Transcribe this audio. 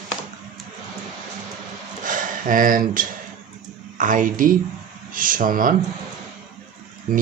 And ID সমান।